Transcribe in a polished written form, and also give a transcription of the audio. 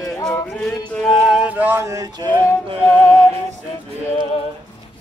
Oblicze na niej cięte i.